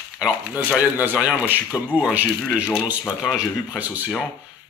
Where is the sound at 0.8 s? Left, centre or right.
Right.